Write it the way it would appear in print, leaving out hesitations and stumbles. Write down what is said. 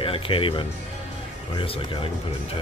I can't even, oh yes I can put it in